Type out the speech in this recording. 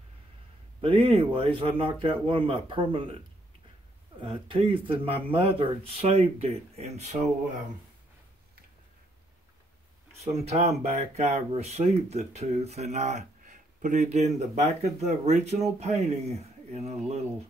But anyways, I knocked out one of my permanent teeth, and my mother had saved it. And so some time back, I received the tooth, and I put it in the back of the original painting in a little